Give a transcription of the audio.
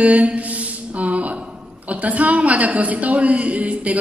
어떤 상황마다 그것이 떠올릴 때가.